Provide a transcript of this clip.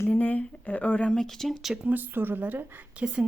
Dilini öğrenmek için çıkmış soruları kesinlikle.